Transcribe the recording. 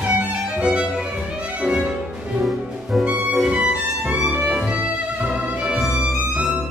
(no speech)